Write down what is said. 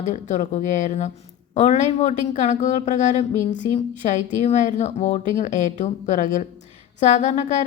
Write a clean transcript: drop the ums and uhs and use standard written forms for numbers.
തുറക്കുകയായിരുന്നു. Online voting കണക്കുകൾ പ്രകാരം ബിൻസിയും ശൈത്യയുമായിരുന്നു വോട്ടിങ്ങിൽ ഏറ്റവും പിറകിൽ. സാധാരണക്കാരെ.